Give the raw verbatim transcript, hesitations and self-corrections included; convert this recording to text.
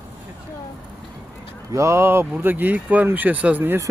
Ya burada geyik varmış esas. Niye?